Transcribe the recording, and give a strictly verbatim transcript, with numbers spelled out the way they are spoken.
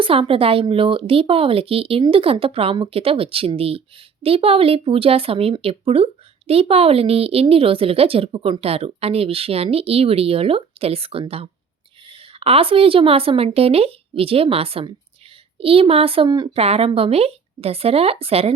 సాంప్రదాయంలో దీపావళికి ఎందుకంత ప్రాముఖ్యత వచ్చింది? దీపావళి పూజా సమయం ఎప్పుడు? దీపావళిని ఎన్ని రోజులుగా జరుపుకుంటారు అనే విషయాన్ని ఈ వీడియోలో తెలుసుకుందాం. ఆశ్వయుజ మాసం అంటేనే విజయమాసం. ఈ మాసం ప్రారంభమే దసరా శరన్.